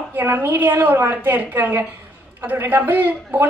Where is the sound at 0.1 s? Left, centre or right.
Right.